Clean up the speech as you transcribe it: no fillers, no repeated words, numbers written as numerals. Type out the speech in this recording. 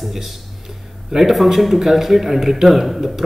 Passengers. Write a function to calculate and return the